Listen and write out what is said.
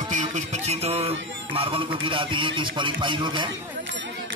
कुछ बच्चे तो मार्बल को गिरा दिए, डिस्क्वालीफाई हो गए।